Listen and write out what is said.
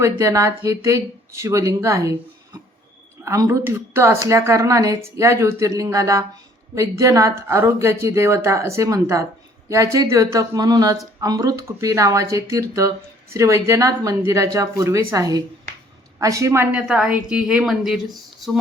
वैद्यनाथ हे तेच शिवलिंग आहे. अमृतयुक्त असल्याकारणानेच या ज्योतिर्लिंगाला वैद्यनाथ आरोग्याची देवता असे म्हणतात. याचे द्योतक म्हणूनच अमृतकुपी नावाचे तीर्थ श्री वैद्यनाथ मंदिराच्या पूर्वेस आहे. अशी मान्यता आहे की हे मंदिर.